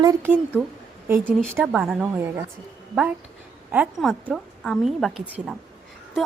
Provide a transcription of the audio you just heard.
কিন্তু এই জিনিসটা বানানো হয়ে গেছে, বাট একমাত্র আমিই বাকি ছিলাম। তো।